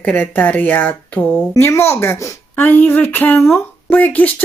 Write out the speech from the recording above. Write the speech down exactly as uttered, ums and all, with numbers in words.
Sekretariatu. Nie mogę. A niby czemu? Bo jak jeszcze